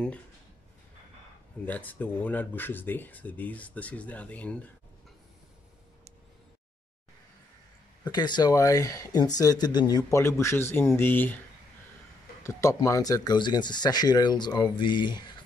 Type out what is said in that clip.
And that's the walnut bushes there. So this is the other end. Okay, so I inserted the new polybushes in the top mounts that goes against the sash rails of the